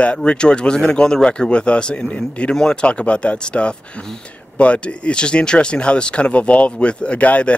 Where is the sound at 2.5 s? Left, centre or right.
Centre.